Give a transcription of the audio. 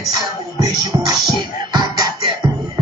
Level visual shit. I got that.